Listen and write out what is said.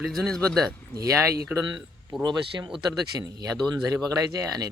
आपली जुनीच पद्धत, या इकडून पूर्व पश्चिम उत्तर दक्षिण ह्या दोन झरी पकडायचे आणि.